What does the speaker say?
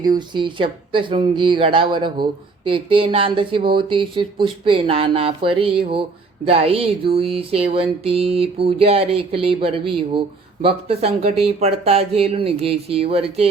दिवशी सप्तशृंगी गडावर हो, तेथे नांदसी भोवती पुष्पे नाना परी हो. जाई जुई शेवंती पूजा रेखली बरवी हो. भक्त संकटी पडता झेलून घेशी वरचे.